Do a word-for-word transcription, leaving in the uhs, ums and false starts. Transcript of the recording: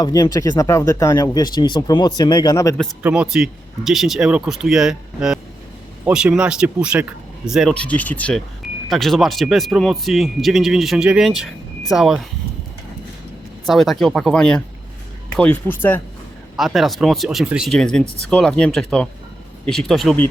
W Niemczech jest naprawdę tania, uwierzcie mi, są promocje mega, nawet bez promocji dziesięć euro kosztuje e, osiemnaście puszek zero trzydzieści trzy. Także zobaczcie, bez promocji dziewięć dziewięćdziesiąt dziewięć, cała, całe takie opakowanie coli w puszce, a teraz w promocji osiem czterdzieści dziewięć, więc cola w Niemczech to, jeśli ktoś lubi,